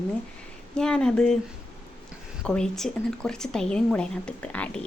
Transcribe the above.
ഞാനത് കുഴച്ച് എന്നിട്ട് കുറച്ച് തൈരും കൂടെ അതിനകത്തിട്ട് ആഡ് ചെയ്തു.